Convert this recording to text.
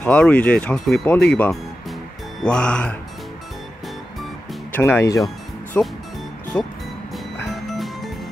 바로 이제 장수풍뎅이 번데기 방. 와, 장난 아니죠? 쏙 쏙.